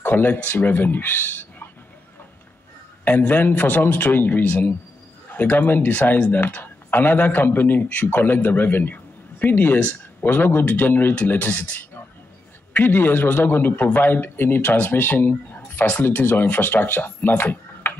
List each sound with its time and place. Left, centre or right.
0.0 s speech: left
3.1 s speech: left
17.4 s typing: left